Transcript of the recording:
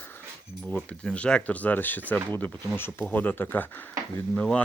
Було під інжектор, зараз ще це буде, тому що погода така відмивати.